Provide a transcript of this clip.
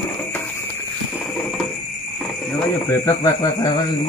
Ya kaya bebek wek wek wek.